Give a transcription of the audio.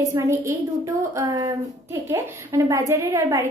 মানে এই দুটো থেকে, মানে বাজারের আর বাড়ি।